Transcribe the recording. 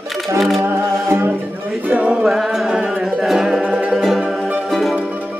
縦の糸はあなた。